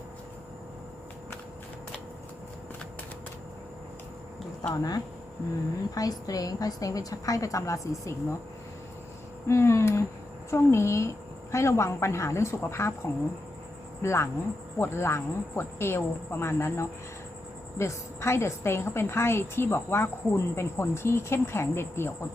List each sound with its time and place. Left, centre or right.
4.7 s a woman's voice: left
9.5 s a woman's voice: left